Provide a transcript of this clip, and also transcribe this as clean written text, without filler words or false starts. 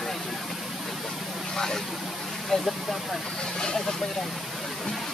93 ហើយ 93 ហើយ។